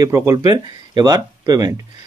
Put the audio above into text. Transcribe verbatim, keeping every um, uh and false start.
প্রকল্পের এবার পেমেন্ট।